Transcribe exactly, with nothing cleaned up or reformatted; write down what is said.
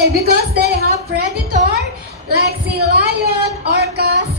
Because they have predator like sea lion, orcas,